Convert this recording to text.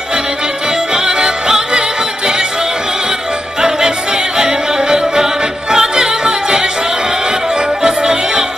Merge.